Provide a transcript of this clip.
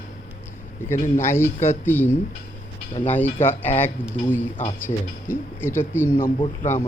এখানে নায়িকা 3, নায়িকা 1, 2 আছে আর কি। এটা 3 নম্বরটা।